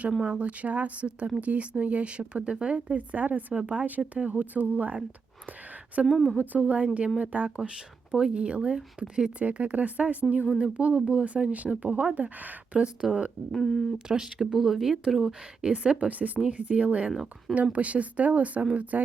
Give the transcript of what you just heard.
Мало часу, там дійсно є що подивитись. Зараз ви бачите Гуцулленд. В самому Гуцулленді ми також поїли. Подивіться, яка краса, снігу не було, була сонячна погода, просто трошечки було вітру і сипався сніг з ялинок. Нам пощастило саме в цей